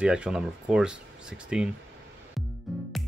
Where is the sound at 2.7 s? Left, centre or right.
Centre.